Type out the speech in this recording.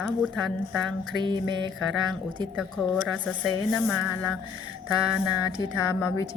Sahassamabhinimmitasāvudhantaṃ, grīmekhalaṃ uditaghorasasenamāraṃ, dānādidhammavidhinā